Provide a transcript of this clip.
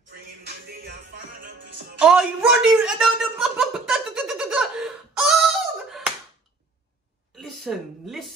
Oh, Rodney! No, no, oh! Listen, listen.